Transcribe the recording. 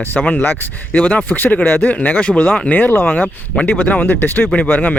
7 lakhs. இது பார்த்தீங்கன்னா fixed கிடையாது, நெகோஷியபிள் தான். நேரில் வாங்க, வண்டி பார்த்தீங்கன்னா வந்து டெஸ்ட் ட்ரைவ் பண்ணி பாருங்கள்.